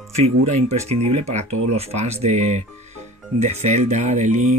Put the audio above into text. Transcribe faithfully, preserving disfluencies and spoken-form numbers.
Figura imprescindible para todos los fans de, de Zelda, de Link.